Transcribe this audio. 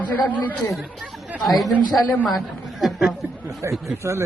గంటలు ఇచ్చేది, 5 నిమిషాలే మాట్లాడతారు.